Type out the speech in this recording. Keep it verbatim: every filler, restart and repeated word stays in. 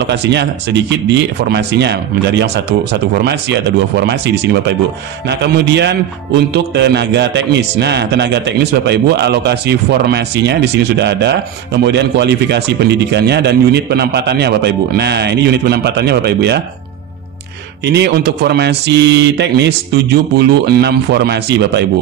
Alokasinya sedikit di formasinya, menjadi yang satu, satu formasi atau dua formasi di sini Bapak Ibu. Nah, kemudian untuk tenaga teknis. Nah, tenaga teknis Bapak Ibu, alokasi formasinya di sini sudah ada, kemudian kualifikasi pendidikannya dan unit penempatannya Bapak Ibu. Nah, ini unit penempatannya Bapak Ibu ya. Ini untuk formasi teknis tujuh puluh enam formasi Bapak Ibu.